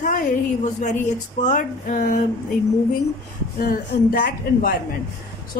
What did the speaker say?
He was very expert in moving in that environment. So.